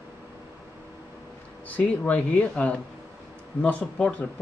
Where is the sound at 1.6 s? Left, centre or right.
Centre.